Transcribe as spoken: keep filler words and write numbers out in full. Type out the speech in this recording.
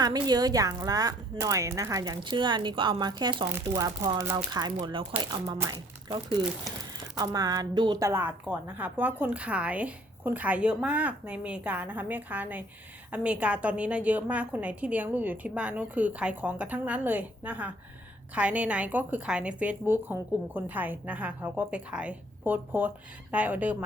ไม่เยอะอย่างละหน่อยนะคะ อย่างเชื่อนี่ก็เอามาแค่ สอง ตัว พอเราขายหมดแล้วค่อยเอามาใหม่ ก็คือ เอามาดูตลาดก่อนนะคะ เพราะว่าคนขายคนขายเยอะมากในอเมริกานะคะแม่ค้าในอเมริกาตอนนี้นะเยอะมากคนไหนที่เลี้ยงลูกอยู่ที่บ้านก็คือขายของกันทั้งนั้นเลยนะคะ ขายในไหนก็คือขายใน Facebook ของกลุ่มคนไทยนะคะเขาก็ไปขายโพสต์โพสต์ได้ออเดอร์มา